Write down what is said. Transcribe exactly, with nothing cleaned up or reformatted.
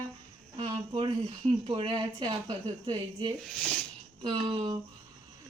পড়ে পড়ে আছে আপাতত, এই যে। তো।